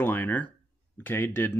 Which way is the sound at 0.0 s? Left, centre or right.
Left.